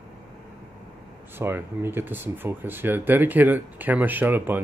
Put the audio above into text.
Sorry, let me get this in focus. Yeah, dedicated camera shutter button.